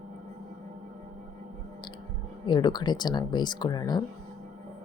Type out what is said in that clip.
ಎರಡು ಕಡೆ ಚೆನ್ನಾಗಿ ಬೇಯಿಸ್ಕೊಳ್ಳೋಣ.